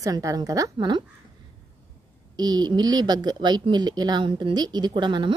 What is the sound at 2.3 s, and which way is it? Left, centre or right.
Speech, right.